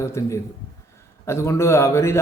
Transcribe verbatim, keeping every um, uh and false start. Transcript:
അദ്ദേഹത്തിന്റേത്. അതുകൊണ്ട് അവരിൽ.